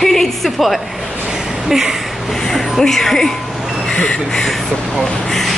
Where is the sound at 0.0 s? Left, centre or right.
Centre.